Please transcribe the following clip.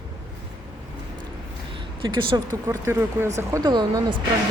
Тільки що в ту квартиру, яку я заходила, вона насправді.